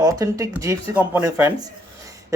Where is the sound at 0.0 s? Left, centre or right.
Centre.